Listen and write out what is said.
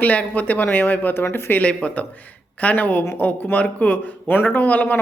లేకపోతే మనం ఏమైపోతామంటే ఫెయిల్ అయిపోతాం. కానీ ఒక మార్కు ఉండటం వల్ల మనం.